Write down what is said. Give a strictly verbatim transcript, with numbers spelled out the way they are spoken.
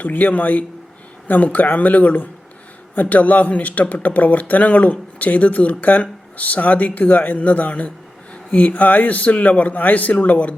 തുല്യമായി നമുക്ക് അമലുകളും മറ്റ് അള്ളാഹുവിന് ഇഷ്ടപ്പെട്ട പ്രവർത്തനങ്ങളും ചെയ്തു തീർക്കാൻ സാധിക്കുക എന്നതാണ് ഈ ആയുസ്സിലുള്ള ആയുസ്സിലുള്ള വർദ്ധ.